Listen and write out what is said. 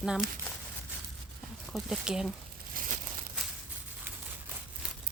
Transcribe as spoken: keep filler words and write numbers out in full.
น้ำ ก็จะแกง